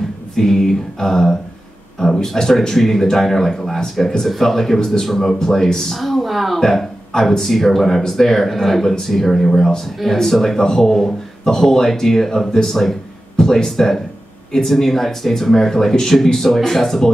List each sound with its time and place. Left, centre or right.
0.4 s speech: centre
4.7 s speech: centre
13.4 s a sound: centre
13.7 s speech: centre